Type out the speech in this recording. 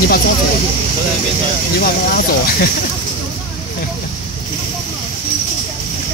你把他抓走，你把他拉走。